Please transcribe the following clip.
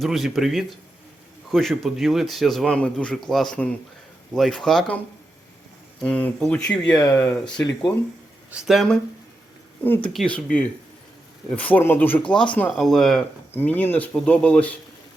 Друзі, привіт! Хочу поділитися з вами дуже класним лайфхаком. Получив я силікон з теми. Ну, такий собі, форма дуже класна, але мені не сподобалось.